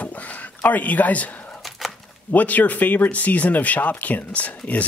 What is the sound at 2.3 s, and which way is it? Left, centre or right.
Speech, left.